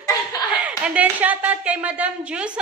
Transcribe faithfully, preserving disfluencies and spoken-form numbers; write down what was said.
And then shout out kay Madam Juice.